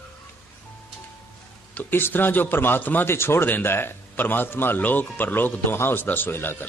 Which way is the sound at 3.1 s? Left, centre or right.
Left.